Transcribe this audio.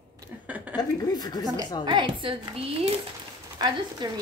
That'd be great for Christmas holiday. All right, so these are the three.